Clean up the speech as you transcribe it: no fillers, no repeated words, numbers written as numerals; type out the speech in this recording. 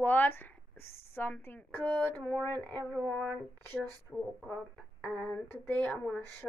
What? Something. Good morning everyone, just woke up and today I'm gonna show